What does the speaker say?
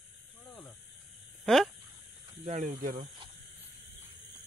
ହେଁ? ଜାଣିବୁ କିର।